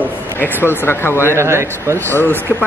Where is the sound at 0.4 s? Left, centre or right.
Left.